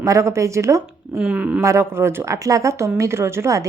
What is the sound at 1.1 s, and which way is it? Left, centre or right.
Speech, centre.